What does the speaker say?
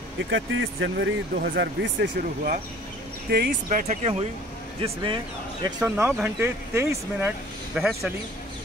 31 जनवरी 2020 से शुरू हुआ। 23 बैठकें हुई जिसमें 109 घंटे 23 मिनट बहस चली।